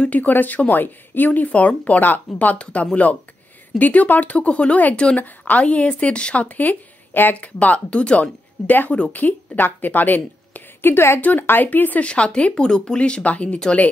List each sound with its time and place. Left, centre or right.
0.0 s a woman's voice: left
11.1 s speech: left
12.1 s a woman's voice: left